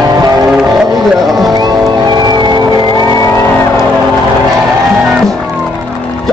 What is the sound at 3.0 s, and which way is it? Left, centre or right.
Music, left.